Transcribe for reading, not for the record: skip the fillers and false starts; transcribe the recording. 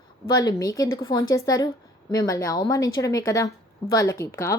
వాళ్ళు మీకెందుకు ఫోన్ చేస్తారు? మిమ్మల్ని అవమానించడమే కదా వాళ్ళకి.